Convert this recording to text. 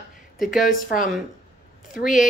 that goes from 3/8